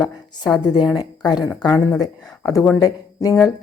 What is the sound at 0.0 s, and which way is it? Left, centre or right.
A woman's voice, centre.